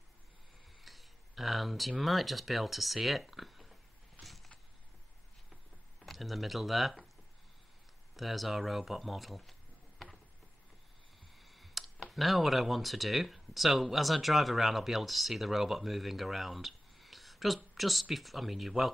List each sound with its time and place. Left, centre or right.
0.8 s speech: centre
4.2 s creak: centre
5.9 s speech: centre
8.2 s speech: centre
11.3 s a sound: centre
12.1 s speech: centre